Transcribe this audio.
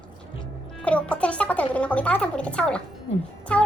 그리고 시작 버튼을 누르면 거기 따뜻한 물이 이렇게 차올라.